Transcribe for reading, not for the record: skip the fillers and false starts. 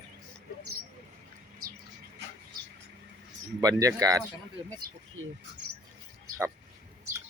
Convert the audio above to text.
บรรยากาศ แต่มันเดินไม่โอเค ครับ